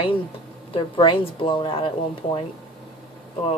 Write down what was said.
their brains blown out at one point. Well,